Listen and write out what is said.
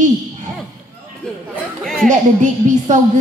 Let the dick be so good.